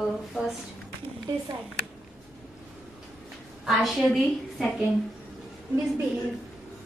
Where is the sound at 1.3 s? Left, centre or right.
Right.